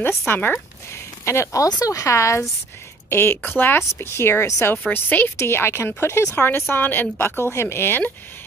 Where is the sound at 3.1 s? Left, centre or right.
Left.